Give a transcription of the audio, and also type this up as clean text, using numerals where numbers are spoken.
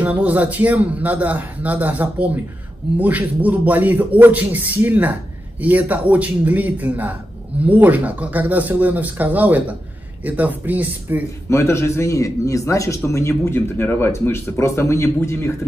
Но затем надо запомнить, мышцы будут болеть очень сильно, и это очень длительно. Можно, когда Силуянов сказал это в принципе... Но это же, извини, не значит, что мы не будем тренировать мышцы, просто мы не будем их